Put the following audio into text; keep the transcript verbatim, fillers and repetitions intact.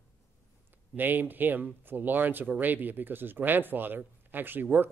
Named him for Lawrence of Arabia because his grandfather actually worked.